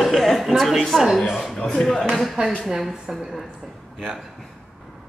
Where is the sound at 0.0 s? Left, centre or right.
Centre.